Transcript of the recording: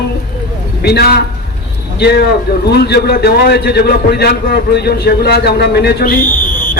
বিনা যে রুল যেগুলো দেওয়া হয়েছে, যেগুলো পরিধান করার প্রয়োজন, সেগুলো আজ আমরা মেনে চলি।